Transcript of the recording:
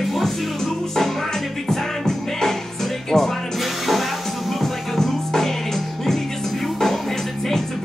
Want you to lose your mind every time you mad, so they can try to make you out to look like a loose cannon. Any dispute won't hesitate to.